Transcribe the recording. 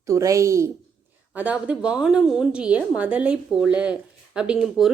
துறை. அதாவது வானம் ஊன்றிய மதலை போல அப்படிங்கும் பொருள்.